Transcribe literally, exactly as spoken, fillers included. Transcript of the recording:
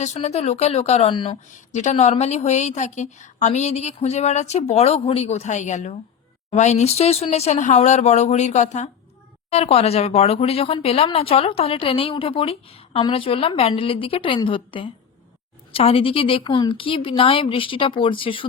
শুনে তো লোকে লোকারণ্য, যেটা নর্মালি হয়েই থাকে। আমি এদিকে খুঁজে বেড়াচ্ছি বড় ঘড়ি কোথায় গেল। সবাই নিশ্চয়ই শুনেছেন হাওড়ার বড় ঘড়ির কথা। আর করা যাবে, বড় ঘড়ি যখন পেলাম না, চলো তাহলে ট্রেনেই উঠে পড়ি। আমরা চললাম ব্যান্ডেলের দিকে ট্রেন ধরতে। চারিদিকে দেখুন কি নাই বৃষ্টিটা পড়ছে।